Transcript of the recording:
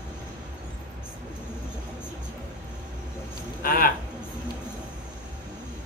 ああ。